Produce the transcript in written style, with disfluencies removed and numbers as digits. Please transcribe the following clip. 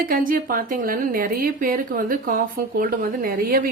கஞ்சியை பாத்தீங்கன்னா நிறைய பேருக்கு வந்து காஃபும் கோல்டும் வந்து நிறையவே.